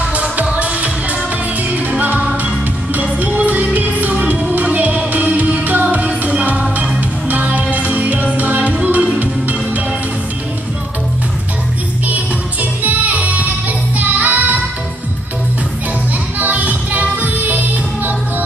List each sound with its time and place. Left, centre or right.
0.1 s music: right
12.8 s music: right
16.3 s music: right